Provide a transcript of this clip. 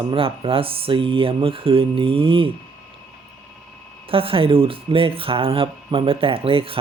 ำหรับรัสเซียเมื่อคืนนี้ ถ้าใครดูเลขค้างครับ มันไปแตกเลขค้าง